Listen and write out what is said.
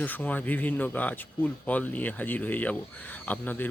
সময় বিভিন্ন গাছ, ফুল, ফল নিয়ে হাজির হয়ে যাব আপনাদের।